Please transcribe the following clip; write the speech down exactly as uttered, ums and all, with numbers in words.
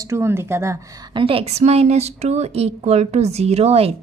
Two ఉంది కదా, అంటే x minus two equal to zero అయితే.